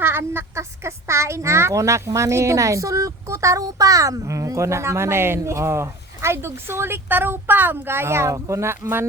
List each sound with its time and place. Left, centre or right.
0.0 s speech: right